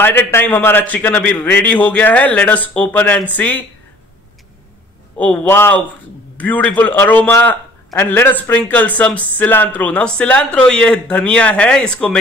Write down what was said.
By the time हमारा chicken अभी ready हो गया है। Let us open and see. Oh wow, beautiful aroma. And let us sprinkle some cilantro. Now cilantro ये धनिया है, इसको।